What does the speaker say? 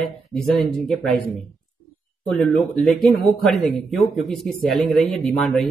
Diesel engine के price में। तो लोग लेकिन वो खरीदेंगे, क्यों? क्योंकि इसकी सेलिंग रही है, डिमांड रही।